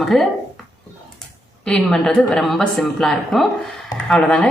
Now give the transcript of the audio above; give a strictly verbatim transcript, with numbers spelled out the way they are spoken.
நமக்கு க்ளீன் பண்ணுறது ரொம்ப சிம்பிளாக இருக்கும். அவ்வளோதாங்க.